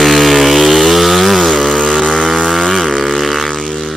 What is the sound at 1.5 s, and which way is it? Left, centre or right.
Chainsaw, centre.